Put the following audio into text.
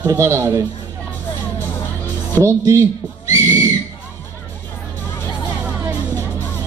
Preparare. Pronti?